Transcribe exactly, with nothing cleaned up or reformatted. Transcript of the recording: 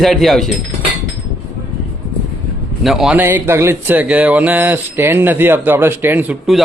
સાઈડથી આવશે. ને ઓને એક તકલીફ છે કે ઓને સ્ટેન્ડ નથી આપતો. આપણે સ્ટેન્ડ છૂટું જ.